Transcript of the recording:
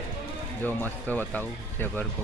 જો મસ્ત બતાવું જબર.